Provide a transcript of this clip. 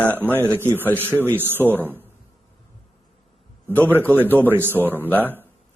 Маю такий фальшивий сором. Добре, коли добрий сором, да?